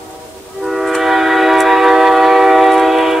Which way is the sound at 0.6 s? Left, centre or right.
Centre.